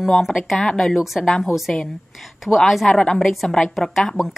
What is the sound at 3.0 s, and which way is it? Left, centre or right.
A woman's voice, centre.